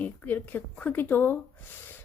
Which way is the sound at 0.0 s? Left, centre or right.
Left.